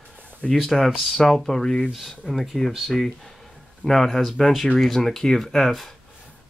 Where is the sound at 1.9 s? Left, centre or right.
Centre.